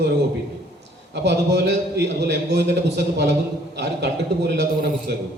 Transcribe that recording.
ഒരു കോപ്പിയുണ്ട്. അപ്പോൾ അതുപോലെ എം ഗോവിന്ദന്റെ പുസ്തകങ്ങൾ പലതും ആരും കണ്ടിട്ട് പോലില്ലാത്ത കുറേ പുസ്തകങ്ങളുണ്ട്.